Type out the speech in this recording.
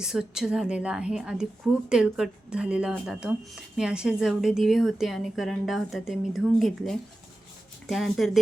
स्वच्छ झालेला आहे. आधी खूप तेलकट झालेला होता तो. मी असे जेवढे दिवे होते आणि करंडा होता ते मी धुवून घेतले. त्यानंतर.